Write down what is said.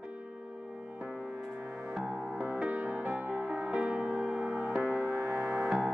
(no speech)